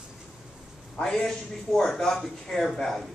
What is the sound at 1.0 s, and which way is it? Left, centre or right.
Speech, centre.